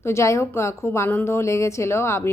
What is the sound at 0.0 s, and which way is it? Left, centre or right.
A woman's voice, left.